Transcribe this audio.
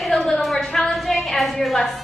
Is a little more challenging as you're less